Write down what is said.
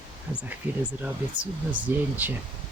A za chwilę zrobię cudne zdjęcie.